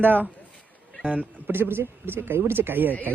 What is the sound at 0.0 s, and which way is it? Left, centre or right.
Speech, right.